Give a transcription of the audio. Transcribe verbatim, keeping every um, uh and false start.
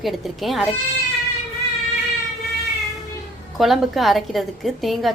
எடுத்திருக்கேன். அரை குழம்புக்கு அரைக்கிறதுக்கு தேங்காய்.